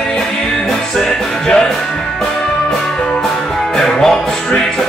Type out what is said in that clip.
Of you who sit and judge and walk the streets of